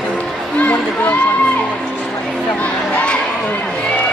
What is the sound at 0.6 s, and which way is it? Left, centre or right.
Speech, left.